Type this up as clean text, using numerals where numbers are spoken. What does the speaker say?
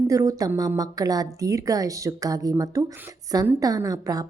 ತಮ್ಮ ಮಕ್ಕಳ ದೀರ್ಘಾಯುಷ್ಯಕ್ಕಾಗಿ ಮತ್ತು ಸಂತಾನ ಪ್ರಾಪ್ತಿ.